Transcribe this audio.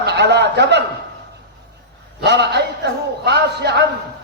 আলা জাবাল লারাআইতাহু খাশিআন।